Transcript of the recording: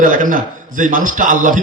এলাকার না, যে মানুষটা আল্লাহ।